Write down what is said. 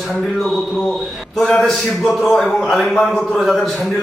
শাণ্ডিল্য গোত্র, তো যাদের শিবগোত্র এবং আলিম্বান গোত্র, যাদের শাণ্ডিল্য।